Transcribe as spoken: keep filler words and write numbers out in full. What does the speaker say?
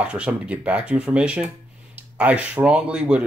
For somebody to get back to information, I strongly would.